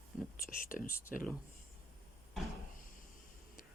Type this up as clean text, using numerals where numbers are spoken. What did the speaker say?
Lub coś w tym stylu.